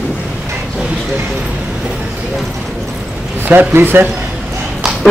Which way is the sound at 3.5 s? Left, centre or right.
Right.